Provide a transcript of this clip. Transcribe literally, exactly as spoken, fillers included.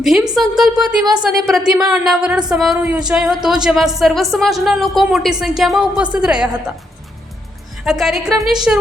ભીમ સંકલ્પ દિવસ અને પ્રતિમા અનાવરણ સમારોહ યોજાયો હતો, જેમાં સર્વ સમાજના લોકો મોટી સંખ્યામાં ઉપસ્થિત રહ્યા હતા. આ કાર્યક્રમની શરૂઆત.